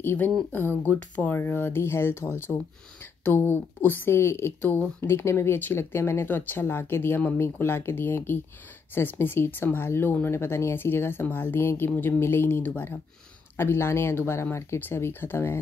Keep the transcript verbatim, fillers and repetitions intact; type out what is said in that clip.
Even good for the health also. तो उससे एक तो दिखने में भी अच्छी लगती है। मैंने तो अच्छा ला के दिया, मम्मी को ला के दिए हैं कि सेसमी सीड संभाल लो, उन्होंने पता नहीं ऐसी जगह संभाल दिए हैं कि मुझे मिले ही नहीं दोबारा। अभी लाने हैं दोबारा मार्केट से, अभी ख़त्म है।